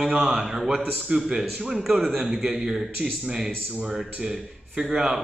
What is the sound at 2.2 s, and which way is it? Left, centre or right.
Speech, centre.